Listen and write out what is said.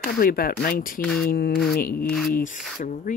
Probably about 1983.